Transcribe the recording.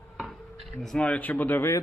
Не знаю, чи буде видно.